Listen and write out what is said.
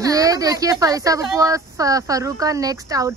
ये देखिए फरीसा पप्पू और फर्रू का नेक्स्ट।